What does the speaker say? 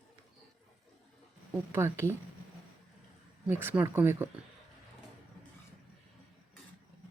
ಉಪ್ಪಾಕಿ ಮಿಕ್ಸ್ ಮಾಡ್ಕೊಬೇಕು.